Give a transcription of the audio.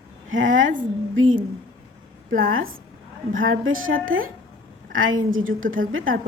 Has been plus ভার্বের সাথে ING যুক্ত থাকবে, তারপর।